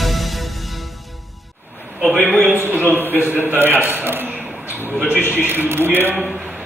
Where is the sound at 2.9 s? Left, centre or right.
Left.